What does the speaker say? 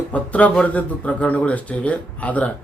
ಪತ್ರ ಬರೆದಿದ್ದ ಪ್ರಕರಣಗಳು ಎಷ್ಟಿವೆ, ಆದ್ರೆ.